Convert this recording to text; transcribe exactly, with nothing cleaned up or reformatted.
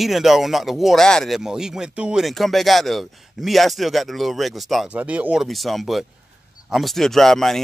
He done dog knocked the water out of that mo. He went through it and come back out of it. Me, I still got the little regular stocks. I did order me some, but I'ma still drive mine.